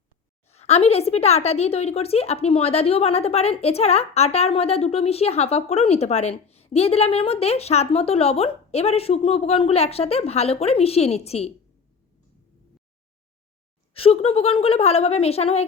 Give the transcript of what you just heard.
আমি রেসিপিটা আটা দিয়ে তৈরি করছি, আপনি ময়দা দিয়েও বানাতে পারেন। এছাড়া আটা আর ময়দা দুটো মিশিয়ে হাফ হাফ করেও নিতে পারেন। দিয়ে দিলাম এর মধ্যে স্বাদ মতো লবণ। এবারে শুকনো উপকরণগুলো একসাথে ভালো করে মিশিয়ে নিচ্ছি। শুকনো উপকরণগুলো ভালোভাবে মেশানো হয়ে